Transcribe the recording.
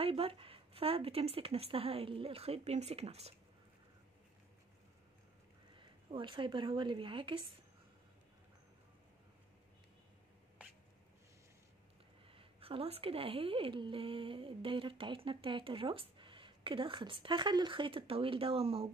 Fiber، فبتمسك نفسها، الخيط بيمسك نفسه، هو ال fiber هو اللي بيعاكس. خلاص كده اهي الدايرة بتاعتنا بتاعت الراس كده خلصت. هخلي الخيط الطويل ده موجود.